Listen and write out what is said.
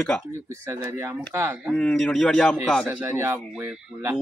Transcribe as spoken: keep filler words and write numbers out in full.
Tuli ku ssaza lya mukaaga. Mm, lino liba lya mukaaga. Essaza lya Buweekula.